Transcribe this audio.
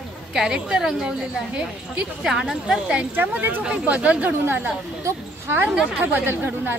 Character रंगवलेलं आहे की त्यानंतर त्यांच्यामध्ये जो काही बदल घडून आला तो फार मोठा बदल घडून आला.